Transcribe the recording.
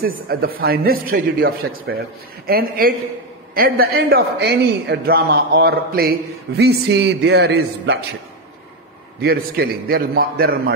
Is the finest tragedy of Shakespeare, and at the end of any drama or play, we see there is bloodshed, there is killing, there are murder.